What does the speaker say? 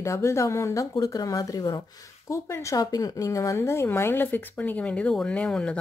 Double the amount தான் கொடுக்குற மாதிரி வரும். கூப்பன் ஷாப்பிங் நீங்கள் வந்து மைண்டில் ஃபிக்ஸ் பண்ணிக்க வேண்டியது ஒன்றே ஒன்று தான்.